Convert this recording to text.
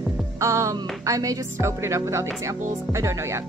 I may just open it up without the examples. I don't know yet.